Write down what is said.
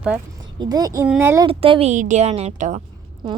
അപ്പോൾ ഇത് ഇന്നലെ എടുത്ത വീഡിയോ ആണ് കേട്ടോ.